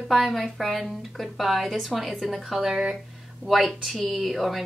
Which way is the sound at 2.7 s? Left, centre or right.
Centre.